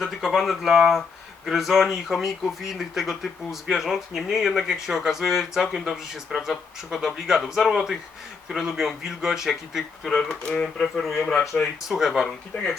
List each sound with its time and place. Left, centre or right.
0.0 s speech: centre
11.3 s speech: centre
11.9 s speech: centre
12.5 s speech: left